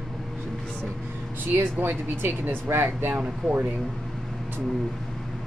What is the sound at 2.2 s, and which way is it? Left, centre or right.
Speech, right.